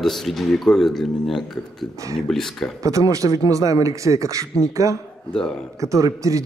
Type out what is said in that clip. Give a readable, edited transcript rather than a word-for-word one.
До средневековья для меня как-то не близко. Потому что ведь мы знаем Алексея как шутника, да, который